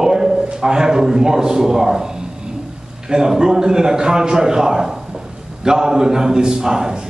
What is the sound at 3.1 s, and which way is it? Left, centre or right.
A man's voice, right.